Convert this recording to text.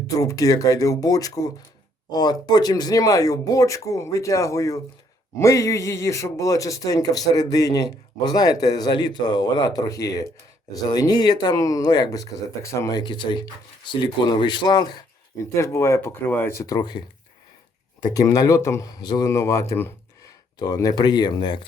Трубки, яка йде в бочку. От, потім знімаю бочку, витягую, мию її, щоб була чистенька всередині. Бо, знаєте, за літо вона трохи зеленіє там, ну, як би сказати, так само, як і цей силіконовий шланг. Він теж буває покривається трохи таким нальотом зеленуватим, то неприємно, як.